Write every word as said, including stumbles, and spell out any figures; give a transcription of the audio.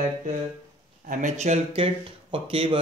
That uh, M H L kit or cable.